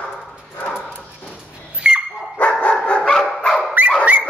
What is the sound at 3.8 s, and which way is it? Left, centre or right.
Dog, right.